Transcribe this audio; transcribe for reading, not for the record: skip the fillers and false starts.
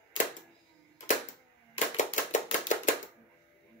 (no speech)